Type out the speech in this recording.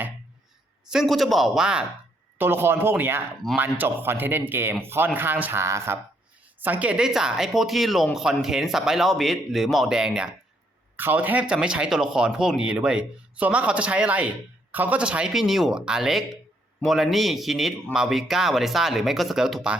ซึ่งกูจะบอกว่าตัวละครพวกเนี้ยมันจบคอนเทนต์ end game ค่อนข้างช้าครับ สังเกตได้จากไอ้พวกที่ลงคอนเทนต์ Spiral Abyss หรือหมอกแดงเนี่ย เขาแทบจะไม่ใช้ตัวละครพวกนี้เลยเว้ย ส่วนมากเขาจะใช้อะไร เขาก็จะใช้พี่นิว อเล็ก โมลานี่ คินิส มาวิก้า วาเลซ่า หรือไม่ก็สเกิร์ตถูกปะ